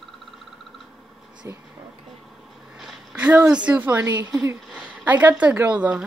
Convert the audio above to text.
See? Okay. That was too funny. I got the girl though.